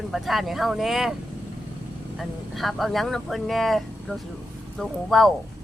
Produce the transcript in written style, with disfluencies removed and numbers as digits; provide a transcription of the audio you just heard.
ประทานให้เฮาแหน่ อันฮับเอาหยังนำเพิ่นแหน่ตัวสิตัวหูเว้า